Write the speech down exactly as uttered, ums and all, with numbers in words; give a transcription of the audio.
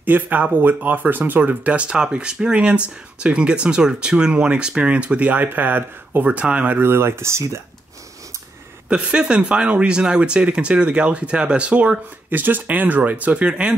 If Apple would offer some sort of desktop experience so you can get some sort of two-in-one experience with the iPad over time, I'd really like to see that. The fifth and final reason I would say to consider the Galaxy Tab S four is just Android. So if you're an Android